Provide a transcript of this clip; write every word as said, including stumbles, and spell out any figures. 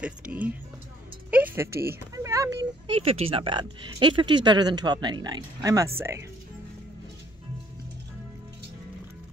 fifty. eight fifty. I mean, I mean, eight fifty is not bad. eight fifty is better than twelve ninety-nine, I must say.